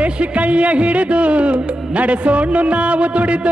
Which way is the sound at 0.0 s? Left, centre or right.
Right.